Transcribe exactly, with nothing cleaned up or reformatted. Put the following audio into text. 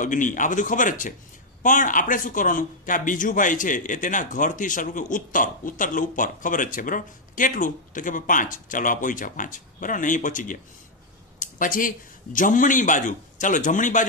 અગ્નિ, આ બધું ખબર જ છે. પણ આપણે શું કરવાનું કે આ બીજું ભાઈ છે એ તેના ઘરથી શરૂ કર્યું ઉત્તર, ઉત્તર એટલે ઉપર, ખબર જ છે, બરાબર? કેટલું? તો કે ભાઈ પાંચ. ચાલો આ પહોંચ્યા પાંચ, બરાબર ને? અહીં પહોંચી ગયા. પછી જમણી બાજુ, ચાલો જમણી બાજુ.